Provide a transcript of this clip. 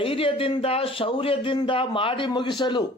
ಧೈರ್ಯದಿಂದ ಶೌರ್ಯದಿಂದ ಮಾಡಿ ಮುಗಿಸಲು.